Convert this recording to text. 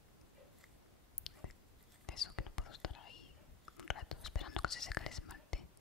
De eso que no puedo estar ahí un rato esperando que se seque el esmalte.